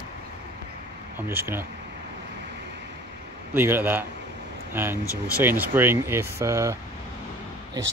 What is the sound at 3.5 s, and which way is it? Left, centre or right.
Speech, centre.